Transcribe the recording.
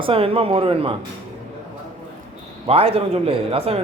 ரசம் வேணுமா மோர் வேணுமா? வாயை திறந்து சொல்லு. ரசம்.